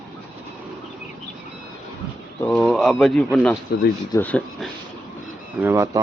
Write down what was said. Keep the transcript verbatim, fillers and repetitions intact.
તો આ બાજુ પણ નાસ્તો દઈ દીધો છે અને વાતાવરણ.